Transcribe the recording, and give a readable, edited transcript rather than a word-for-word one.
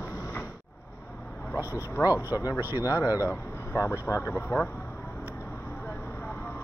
Brussels sprouts. I've never seen that at a farmer's market before.